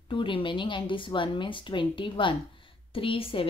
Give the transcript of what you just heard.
2 remaining and this 1 means 21. 3 7.